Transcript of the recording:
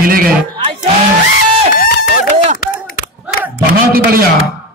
खेले गए। बहुत ही बढ़िया।